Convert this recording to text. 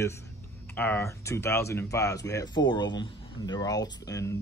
With our 2005s, we had four of them, and they were all, and